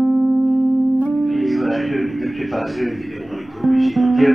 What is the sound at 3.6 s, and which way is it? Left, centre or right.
Music, centre.